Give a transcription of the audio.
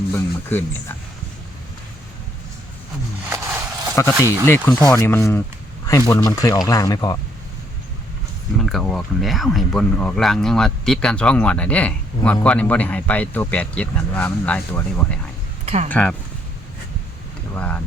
เบิ่งเมื่อคืนนี่ล่ะ ปกติเลขคุณพ่อนี่มันให้บนมันเคยออกล่างไหมพ่อ มันก็ออกแล้วให้บนออกล่างยังว่าติดกันสองงวดน่ะเด้งวดก่อนนี่บ่ได้ให้ไปตัว87นั่นว่ามันหลายตัวเลยบ่ได้ให้ ค่ะ ครับ แต่ว่า